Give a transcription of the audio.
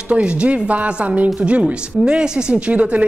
De vazamento de luz. Nesse sentido, a